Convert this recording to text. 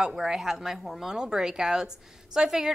Where I have my hormonal breakouts. So I figured,